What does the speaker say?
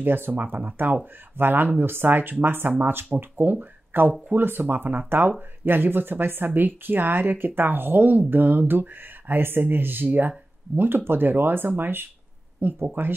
Tiver seu mapa natal, vai lá no meu site marciamatos.com, calcula seu mapa natal e ali você vai saber que área que está rondando a essa energia muito poderosa, mas um pouco